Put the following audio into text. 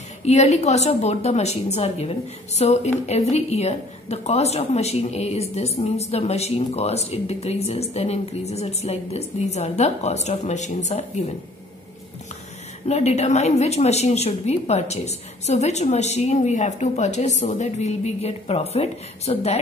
Yearly cost of both the machines are given. So in every year, the cost of machine A is this, means the machine cost, it decreases then increases, it's like this. These are the cost of machines are given. Now determine which machine should be purchased. So which machine we have to purchase so that we will be get profit. So that